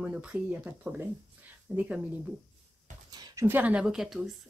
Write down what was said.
Monoprix, il n'y a pas de problème. Regardez comme il est beau. Je vais me faire un avocatos.